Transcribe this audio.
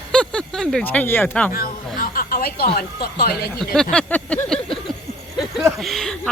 ดูช่างเหี่ยวทำ เอาไว้ก่อนต่อยเลยทีนึงค่ะ